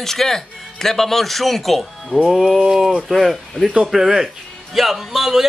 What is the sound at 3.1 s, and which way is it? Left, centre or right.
A man's voice, centre.